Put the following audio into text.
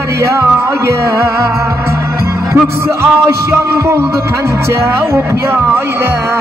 Daryoga. Ko'ksi osyon bo'ldi qancha o'q yoylar.